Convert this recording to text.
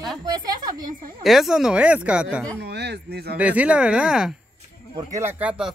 Pues eso pienso yo. Eso no es, Cata. Eso no es, ni saber. Decí la verdad. ¿Por qué la Cata?